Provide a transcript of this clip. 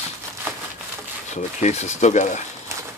So the case has still got a